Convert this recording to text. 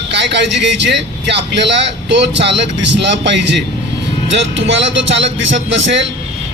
काय काळजी घ्यायची आहे की आपल्याला तो चालक दिसला पाहिजे. जर तुम्हाला तो चालक दिसत नसेल.